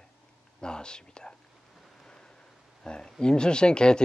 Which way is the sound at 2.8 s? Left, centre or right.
Centre.